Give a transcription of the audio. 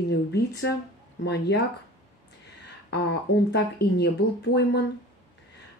Убийца, маньяк. Он так и не был пойман.